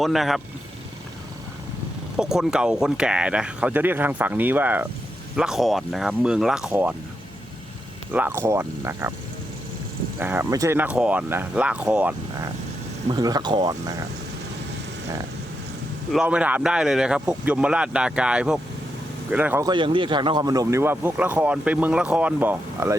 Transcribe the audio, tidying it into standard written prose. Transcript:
นะครับ พวกคนเก่าคนแก่นะเขาจะเรียกทางฝั่งนี้ว่าละครนะครับ เมืองละคร ละครนะครับ นะฮะไม่ใช่นครนะละครนะฮะเมืองละครนะฮะ เราไปถามได้เลยนะครับ พวกยมราชนากาย พวก นั่นเขาก็ยังเรียกทางนครพนมนี่ว่าพวกละครไปเมืองละครบอกอะไร